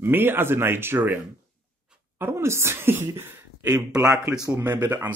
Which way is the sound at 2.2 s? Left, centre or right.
Right.